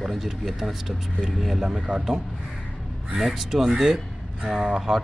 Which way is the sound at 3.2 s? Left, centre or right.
Centre.